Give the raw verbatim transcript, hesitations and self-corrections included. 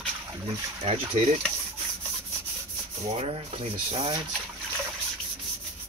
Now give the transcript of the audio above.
You can agitate it. The water, clean the sides.